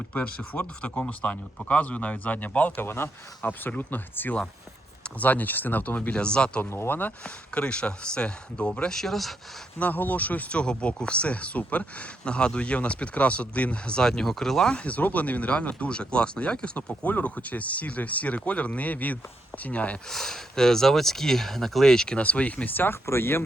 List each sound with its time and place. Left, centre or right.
0.1 s speech: left
2.8 s speech: left
6.1 s speech: centre
6.7 s speech: left
7.5 s speech: centre
9.7 s speech: left; by 14.8 s centre
14.8 s speech: left
20.1 s speech: centre; by 23.4 s left